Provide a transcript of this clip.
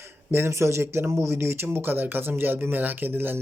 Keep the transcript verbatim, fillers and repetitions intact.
Benim söyleyeceklerim bu video için bu kadar. Kasım Celbi merak edilen.